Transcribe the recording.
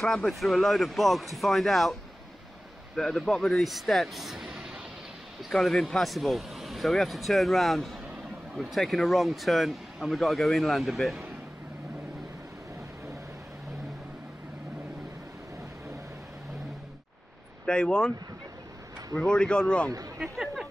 Clambered through a load of bog to find out that at the bottom of these steps it's kind of impassable. So we have to turn round. We've taken a wrong turn and we've got to go inland a bit. Day one, we've already gone wrong.